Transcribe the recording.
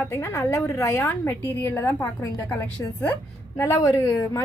பார்த்தீங்கன்னா நல்ல ஒரு ரயான் மெட்டீரியலில் தான் பார்க்குறோம் இந்த கலெக்ஷன்ஸு. நல்ல ஒரு.